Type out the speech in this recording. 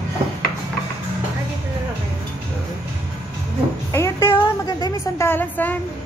Ah, dito na lang kayo. Ayan, Teo, maganda may sandalan, San.